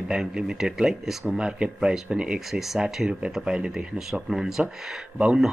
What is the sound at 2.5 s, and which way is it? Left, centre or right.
Speech, centre.